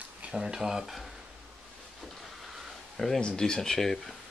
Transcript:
Countertop. Everything's in decent shape.